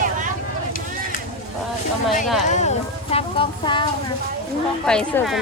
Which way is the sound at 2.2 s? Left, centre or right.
Centre.